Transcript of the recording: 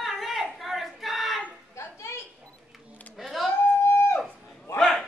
Hey, Curtis, come on! Go deep. Head up. Right.